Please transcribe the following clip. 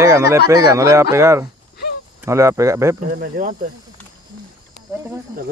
Pega, no le pega, no le va a pegar. No le va a pegar. Ve, pues.